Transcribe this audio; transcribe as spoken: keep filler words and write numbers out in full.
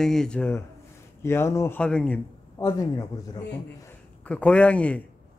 저 이한우 화백님 아드님이라고 그러더라고. 네네. 그 고향이.